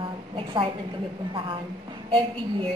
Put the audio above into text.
Excited kami puntahan every year.